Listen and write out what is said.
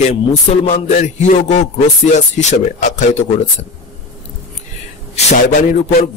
মুসলমানদের হিউগো গ্রোসিয়াস হিসেবে আখ্যায়িত করেছেন। শাইবানির উপর।